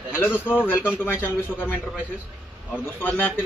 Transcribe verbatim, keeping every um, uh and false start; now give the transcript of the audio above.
Hello दोस्तों, welcome to my channel Vishwakarma enterprises. और दोस्तों आज मैं आपके